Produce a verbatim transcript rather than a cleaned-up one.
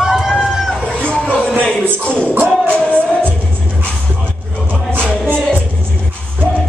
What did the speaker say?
You know the name is cool.